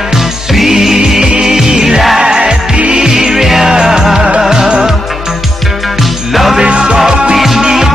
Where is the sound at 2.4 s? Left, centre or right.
Right.